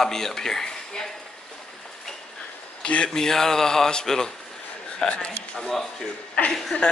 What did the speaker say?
Lobby up here. Yep. Get me out of the hospital. I'm off too.